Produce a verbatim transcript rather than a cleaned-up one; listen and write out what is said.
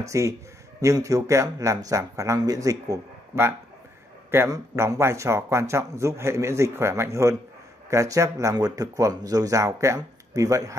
Canxi, nhưng thiếu kẽm làm giảm khả năng miễn dịch của bạn. Kẽm đóng vai trò quan trọng giúp hệ miễn dịch khỏe mạnh hơn. Cá chép là nguồn thực phẩm dồi dào kẽm, vì vậy.